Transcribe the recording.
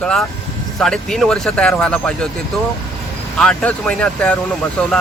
पुतळा 3.5 वर्ष तयार व्हायला पाहिजे होते, तो 8च महिन्यात तयार होऊन बसवला.